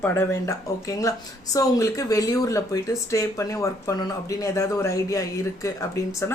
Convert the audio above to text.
பட வேண்டாம், ஓகேங்களா? ஸோ உங்களுக்கு வெளியூரில் போயிட்டு ஸ்டே பண்ணி ஒர்க் பண்ணணும் அப்படின்னு ஏதாவது ஒரு ஐடியா இருக்குது அப்படின்னு சொன்னால்.